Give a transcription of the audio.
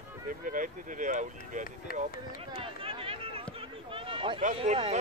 Det er nemlig rigtigt, det der, Olivia. Det er deroppe. Først på den.